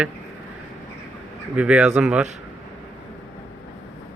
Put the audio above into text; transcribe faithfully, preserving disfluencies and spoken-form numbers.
Bir beyazım var.